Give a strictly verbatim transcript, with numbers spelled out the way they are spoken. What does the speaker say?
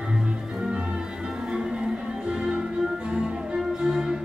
(no speech)